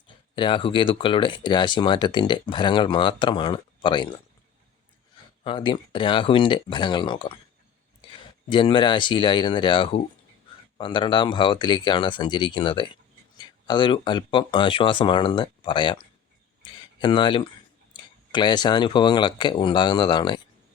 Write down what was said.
രാഹുകേതുക്കളുടെ രാശിമാറ്റത്തിന്റെ ഫലങ്ങൾ മാത്രമാണ് പറയുന്നത്. ആദ്യം രാഹുവിന്റെ ഫലങ്ങൾ നോക്കാം. ജന്മരാശിയിലായിരുന്ന രാഹു 12-ാം ഭാവത്തിലേക്കാണ് സഞ്ചരിക്കുന്നത്. അതൊരു അല്പം ആശ്വാസമാണെന്ന് പറയാം. എന്നാലും ക്ലേശാനുഭവങ്ങളൊക്കെ ഉണ്ടാകുന്നതാണ്.